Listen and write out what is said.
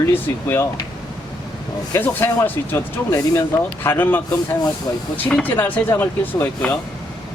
올릴 수 있고요. 계속 사용할 수 있죠. 쭉 내리면서 다른 만큼 사용할 수가 있고 7인치 날 3장을 낄 수가 있고요.